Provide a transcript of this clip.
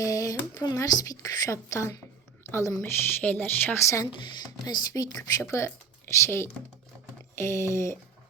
Bunlar Speedcube Shop'tan alınmış şeyler. Şahsen ben Speedcube Shop'ı şey.